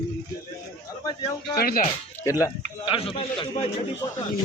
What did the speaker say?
સરદાર. કેટલા? 445.